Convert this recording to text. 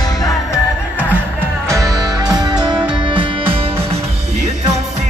You don't see.